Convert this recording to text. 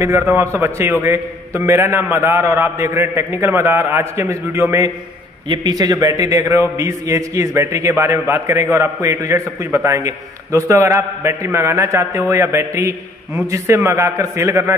उम्मीद करता हूँ आप सब अच्छे ही होंगे। तो मेरा नाम मदार और आप देख रहे हैं टेक्निकल मदार। आज के हम इस वीडियो में ये पीछे जो बैटरी देख रहे हो 20 एच की, इस बैटरी के बारे में बात करेंगे और आपको A to Z सब कुछ बताएंगे। दोस्तों अगर आप बैटरी मंगाना चाहते हो या बैटरी मुझसे मंगाकर सेल करना